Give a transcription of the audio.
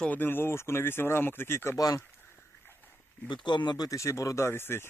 Один в ловушку на 8 рамок, такий кабан. Битком набитий, ще й борода висить.